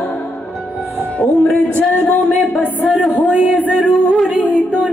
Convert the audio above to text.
उम्र जलवों में बसर हो ये जरूरी तो।